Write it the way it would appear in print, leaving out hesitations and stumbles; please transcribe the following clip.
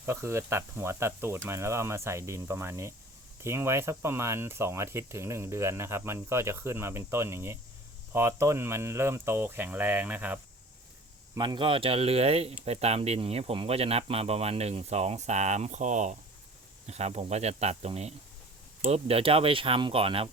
ก็คือตัดหัวตัดตูดมันแล้วก็เอามาใส่ดินประมาณนี้ ทิ้งไว้สักประมาณ 2 อาทิตย์ถึง 1 เดือนนะครับ มันก็จะขึ้นมาเป็นต้นอย่างนี้ พอต้นมันเริ่มโตแข็งแรงนะครับ มันก็จะเลื้อยไปตามดินอย่างนี้ ผมก็จะนับมาประมาณ 1 2 3 ข้อนะครับ ผมก็จะตัดตรงนี้ปุ๊บเดี๋ยวจะเอาไปชำก่อนนะครับ